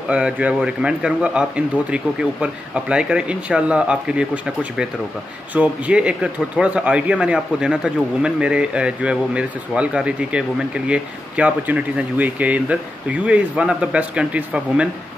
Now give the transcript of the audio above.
जो है वो रिकमेंड करूँगा, आप इन दो तरीक़ों के ऊपर अप्लाई करें, इंशाअल्लाह आपके लिए कुछ ना कुछ बेहतर होगा। सो ये एक थोड़ा सा आइडिया मैंने आपको देना था, जो वुमेन मेरे जो है वो मेरे से सवाल कर रही थी कि वुमेन के लिए क्या अपॉर्चुनिटीज़ हैं यूएई के अंदर। तो UAE is one of the best countries for women।